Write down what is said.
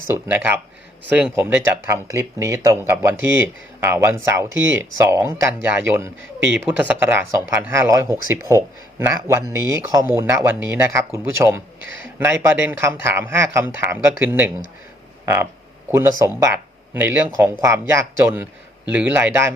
สุดนะครับ ซึ่งผมได้จัดทำคลิปนี้ตรงกับวันที่วันเสาร์ที่ 2 กันยายน ปีพุทธศักราช 2566 ณ วันนี้ข้อมูลณวันนี้นะครับคุณผู้ชม ในประเด็นคำถาม 5 คำถามก็คือ 1. คุณสมบัติในเรื่องของความยากจนหรือรายได้